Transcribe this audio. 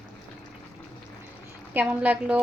কেমন লাগলো?